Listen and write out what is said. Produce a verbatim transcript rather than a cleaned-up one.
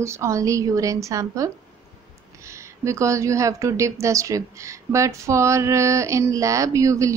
Only urine sample because you have to dip the strip, but for uh, in lab you will.